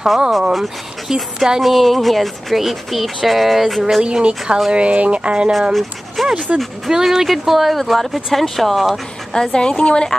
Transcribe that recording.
Home. He's stunning, he has great features, really unique coloring, and yeah, just a really, really good boy with a lot of potential. Is there anything you want to